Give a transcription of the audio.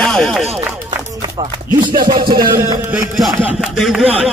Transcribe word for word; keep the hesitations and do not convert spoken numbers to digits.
You step up to them, they duck, they run.